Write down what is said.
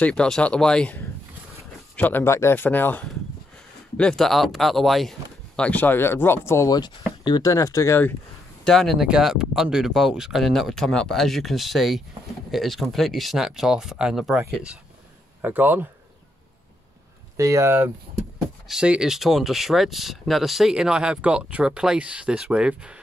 Seatbelts out the way, chuck them back there for now. Lift that up out the way, like so. That would rock forward. You would then have to go down in the gap, undo the bolts, and then that would come out. But as you can see, it is completely snapped off and the brackets are gone. The seat is torn to shreds. Now the seating I have got to replace this with